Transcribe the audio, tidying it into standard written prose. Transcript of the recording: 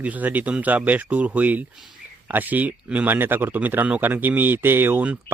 दिवसासाठी तुमचा best tour होईल अशी मी मान्यता करतो मित्रांनो, कारण की मी इथे येऊन.